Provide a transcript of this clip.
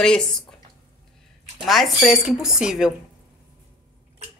Fresco. Mais fresco impossível.